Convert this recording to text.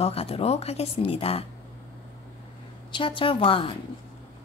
가도록 하겠습니다. Chapter 1.